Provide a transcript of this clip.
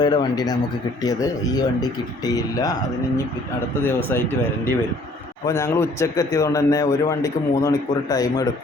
വണ്ടിയാണ് നമുക്ക് കിട്ടിയത്. ഈ വണ്ടി കിട്ടിയില്ല. അതിന് ഇനി അടുത്ത ദിവസമായിട്ട് വരേണ്ടി വരും. അപ്പോൾ ഞങ്ങൾ ഉച്ചയ്ക്ക് എത്തിയതുകൊണ്ട് തന്നെ ഒരു വണ്ടിക്ക് 3 മണിക്കൂർ ടൈം എടുക്കും.